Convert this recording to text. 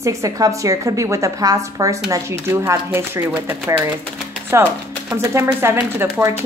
Six of Cups here. It could be with a past person that you do have history with, Aquarius. So from September 7th to the 14th.